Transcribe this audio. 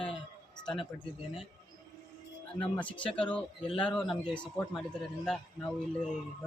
ಸ್ಥಾನ ಪಡೆದಿದ್ದೇನೆ. ನಮ್ಮ ಶಿಕ್ಷಕರು ಎಲ್ಲರೂ ನಮಗೆ ಸಪೋರ್ಟ್ ಮಾಡಿದ್ದರಿಂದ ನಾವು ಇಲ್ಲಿ.